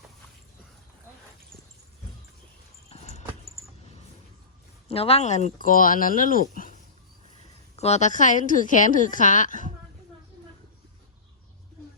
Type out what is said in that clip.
ระวังอันกออันนั้นนะลูก กอตะไคร้มันถือแขนถือขา